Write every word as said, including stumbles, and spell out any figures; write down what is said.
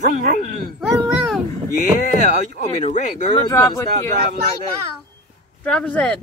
Vroom, vroom. Vroom, vroom. Yeah. Oh, you gonna be in a wreck, girl. You drive with you. Driving like that. Driver's ed.